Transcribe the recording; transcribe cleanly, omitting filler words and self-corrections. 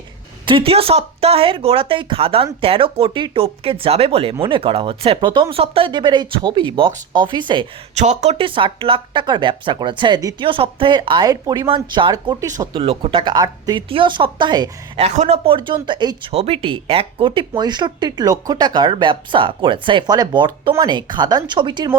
তৃতীয় সপ্তাহের গোড়াতেই খাদান 13 কোটি টপকে যাবে বলে মনে করা হচ্ছে। প্রথম সপ্তাহে দেবের এই ছবি বক্স অফিসে 6 কোটি 60 লাখ টাকার ব্যবসা করেছে। দ্বিতীয় সপ্তাহের আয়ের পরিমাণ 4 কোটি 70 লক্ষ টাকা। আর তৃতীয় সপ্তাহে এখনও পর্যন্ত এই ছবিটি 1 কোটি 65 লক্ষ টাকার ব্যবসা করেছে। ফলে বর্তমানে খাদান ছবিটির